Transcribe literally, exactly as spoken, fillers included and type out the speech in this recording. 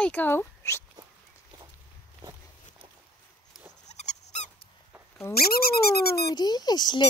Go. Oeh, die is leuk.